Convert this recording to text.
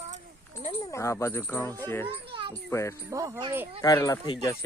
આ બાજુ ઘઉં છે, ઉપર કારેલા થઈ ગયા છે.